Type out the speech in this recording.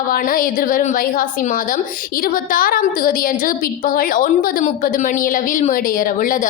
எதிர்வரும் வைகாசி மாதம் 26ஆம் தேதியன்று பிற்பகல் 9:30 மணியளவில் மேடையேறவுள்ளது.